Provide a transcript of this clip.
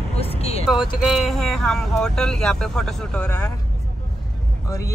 उसकी है। पहुंच गए हैं हम होटल, यहाँ पे फोटोशूट हो रहा है। और ये।